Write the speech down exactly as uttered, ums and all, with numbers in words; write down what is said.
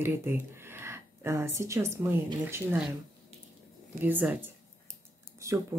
Ряды. Сейчас мы начинаем вязать все по